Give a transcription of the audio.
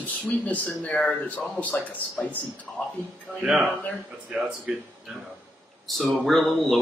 Sweetness in there. There's almost like a spicy toffee kind of on there. That's a good. Yeah. So we're a little low.